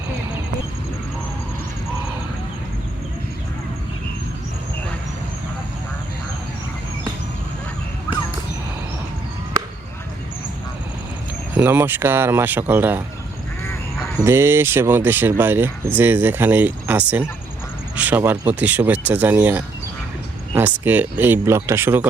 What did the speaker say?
নমস্কার মা সকলরা, দেশ এবং দেশের বাইরে যে যেখানেই আছেন সবার প্রতি শুভেচ্ছা জানিয়ে আজকে এই ব্লগটা শুরু।